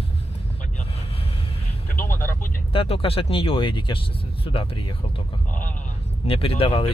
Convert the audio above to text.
Понятно. Ты дома на работе? Да только ж от нее, Эдик, я ж сюда приехал только. А, Мне передавала.